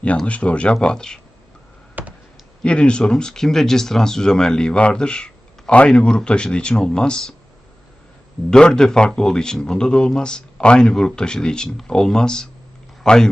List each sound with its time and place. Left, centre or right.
0.3 s speech: centre
2.0 s a sound: right
2.6 s speech: centre
8.4 s a man's voice: centre